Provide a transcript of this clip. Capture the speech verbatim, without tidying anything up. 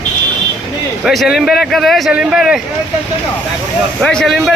ওই সেলিম ভাই একটা দে, সেলিম ভাই রে, ওই সেলিম ভাই।